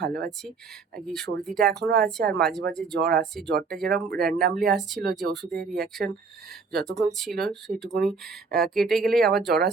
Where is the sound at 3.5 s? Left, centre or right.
Right.